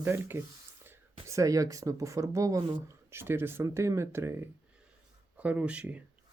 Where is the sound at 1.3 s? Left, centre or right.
Right.